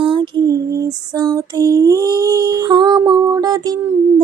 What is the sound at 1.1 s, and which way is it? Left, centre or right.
Female singing, centre.